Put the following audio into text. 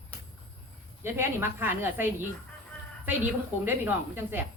ยายแพ้นี่มักผ่าเนื้อใส่ดี ใส่ดีขมๆได้พี่น้องมันจังแซ่บ